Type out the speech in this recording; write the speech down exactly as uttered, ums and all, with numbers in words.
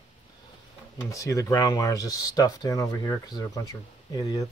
You can see the ground wires just stuffed in over here because they're a bunch of idiots.